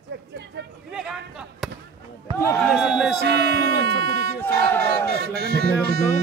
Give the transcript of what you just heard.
लगन निक्ले अंक।